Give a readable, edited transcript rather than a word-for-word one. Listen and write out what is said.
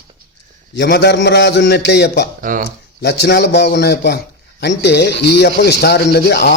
యమధర్మరాజు ఉన్నట్లే యప్ప, లక్షణాలు బాగున్నాయప్ప. అంటే ఈ అప్పకి స్టార్ ఉండేది.